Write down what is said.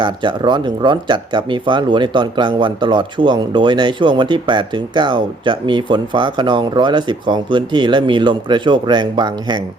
าศจะร้อนถึงร้อนจัดกับมีฟ้าหลัวในตอนกลางวันตลอดช่วง โดยในช่วงวันที่ 8 ถึง 9 จะมีฝนฟ้าคะนอง10%ของพื้นที่และมีลมกระโชกแรงบางแห่ง